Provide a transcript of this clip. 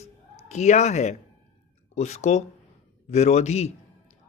किया है उसको विरोधी।